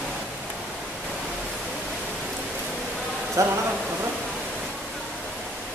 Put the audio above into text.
Sir வணக்கம். அப்புறம்.